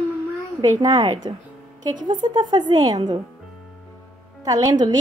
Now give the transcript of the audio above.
Bernardo, o que que você tá fazendo? Tá lendo